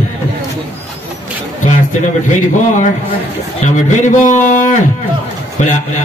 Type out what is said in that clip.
Pass to number 24. Number 24. Wala.